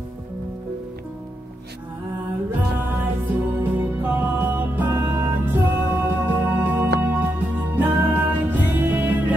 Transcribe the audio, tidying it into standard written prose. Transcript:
Arise, O compatriot, Nigeria.